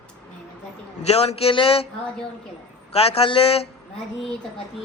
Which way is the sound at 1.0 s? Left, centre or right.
Left.